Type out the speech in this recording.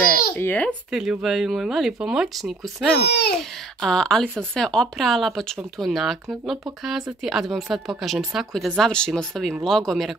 Jeste, ljubavi moj mali pomoćnik u svemu. Ali sam sve oprala, pa ću vam to naknadno pokazati, a da vam sad pokažem Saku i da završimo s ovim vlogom, jer